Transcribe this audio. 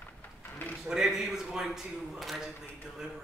But if he was going to allegedly deliver.